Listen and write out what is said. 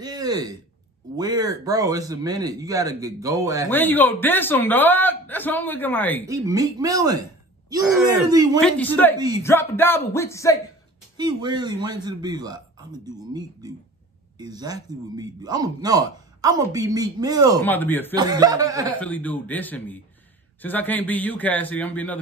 Yeah. Where, bro, it's a minute. You gotta go at him. When you go diss him, dog? That's what I'm looking like. He Meek Millin. You literally went to the beef. Drop a dollar with say. He literally went to the beef like, I'm gonna do what Meek do. Exactly what Meek do. I'm gonna be Meek Mill. I'm about to be a Philly dude. A Philly dude dissing me. Since I can't be you, Cassidy, I'm gonna be another.